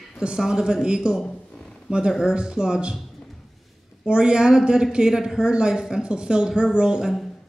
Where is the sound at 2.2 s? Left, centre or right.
Centre.